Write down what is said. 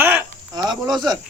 હા, બોલો સર.